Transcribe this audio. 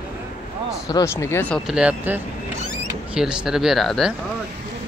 Срочный ga sotilyapti. Kelishtirib beradi.